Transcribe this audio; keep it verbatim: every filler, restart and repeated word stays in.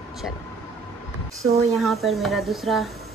चलो, सो, यहाँ पर मेरा दूसरा।